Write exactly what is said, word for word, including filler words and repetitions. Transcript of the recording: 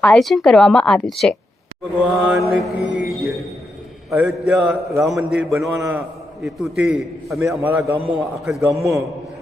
આયોજન કરવામાં આવ્યું છે. ભગવાન કી જય. અયોધ્યા રામ મંદિર બનવાના હેતુથી અમે અમારા ગામમાં, આખા ગામમાં.